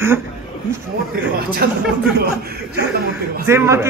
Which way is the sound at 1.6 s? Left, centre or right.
Right.